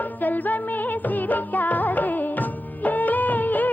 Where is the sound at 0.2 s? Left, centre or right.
Left.